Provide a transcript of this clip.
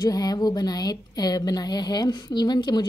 जो है वो बनाया है। इवन कि मुझे।